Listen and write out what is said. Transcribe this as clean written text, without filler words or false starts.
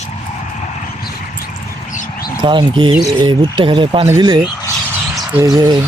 কারণ কি, এই ভুট্টা খেতে পানি দিলে এই যে।